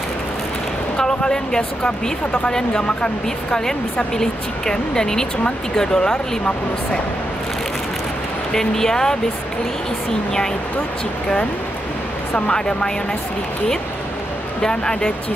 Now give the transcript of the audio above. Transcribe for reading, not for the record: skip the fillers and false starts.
Kalau kalian nggak suka beef atau kalian nggak makan beef, kalian bisa pilih chicken dan ini cuma 3 dolar 50 sen. Dan dia basically isinya itu chicken sama ada mayones sedikit dan ada cheese.